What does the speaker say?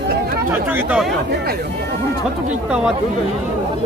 저쪽에 있다 왔죠? 우리 저쪽에 있다 왔지.